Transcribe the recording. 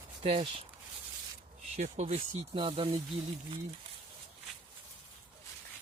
Теж ще повисіть треба неділі дві.